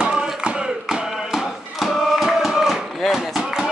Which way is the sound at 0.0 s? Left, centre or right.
Centre.